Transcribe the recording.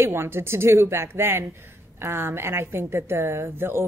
Wanted to do back then. And I think that the